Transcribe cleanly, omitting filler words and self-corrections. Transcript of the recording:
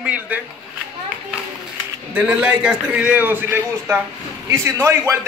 Humilde. Denle like a este video si le gusta. Y si no, igual.